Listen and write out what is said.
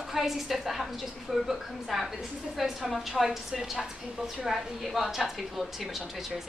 Crazy stuff that happens just before a book comes out, but this is the first time I've tried to sort of chat to people throughout the year. Well, I chat to people too much on Twitter as